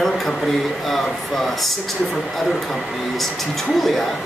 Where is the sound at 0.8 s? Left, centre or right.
Centre.